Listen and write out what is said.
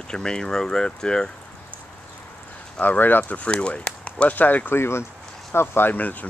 Your main road right up there, right off the freeway. West side of Cleveland, about 5 minutes from